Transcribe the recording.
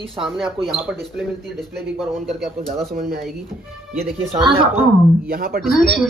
सामने आपको यहाँ पर डिस्प्ले मिलती है, डिस्प्ले भी एक बार ऑन करके आपको ज़्यादा समझ में आएगी। ये देखिए सामने आपको यहाँ पर डिस्प्ले।